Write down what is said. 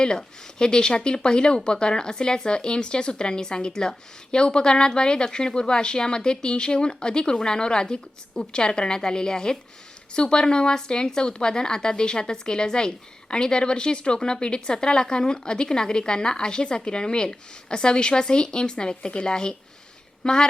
हे देशातील पहिलं उपकरण असल्याचं एम्सच्या सूत्रांनी सांगितलं. या उपकरणाद्वारे दक्षिण पूर्व आशियामध्ये 300हून अधिक रुग्णांवर अधिक उपचार करण्यात आलेले आहेत. सुपरनोव्हा स्टेंटचं उत्पादन आता देशातच केलं जाईल आणि दरवर्षी स्ट्रोकनं पीडित 17 लाखांहून अधिक नागरिकांना आशेचा किरण मिळेल, असा विश्वासही एम्सनं व्यक्त केला आहे.